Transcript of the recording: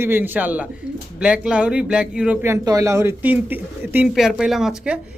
দিবে ইনশাল্লাহ। Black Lahori, black European toy Lahori, তিন পেয়ার পাইলাম আজকে।